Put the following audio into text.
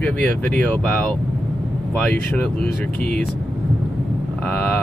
Gonna be a video about why you shouldn't lose your keys.